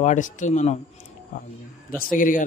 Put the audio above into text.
వాడిస్తూ మనం దస్తగిరి గారి.